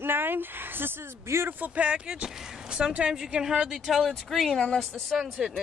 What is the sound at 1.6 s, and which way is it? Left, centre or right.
A woman's voice, right.